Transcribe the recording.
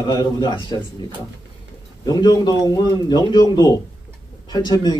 여러분들 아시지 않습니까? 영종동은 영종도 8,000명.